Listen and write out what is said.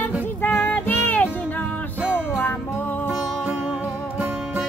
Cidade de nosso amor.